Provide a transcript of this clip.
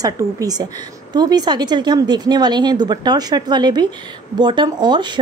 सा to piece है। To piece आगे चल के हम देखने वाले हैं, दुपट्टा और शर्ट वाले भी, बॉटम और।